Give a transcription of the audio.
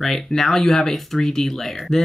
Right? Now you have a 3D layer. Then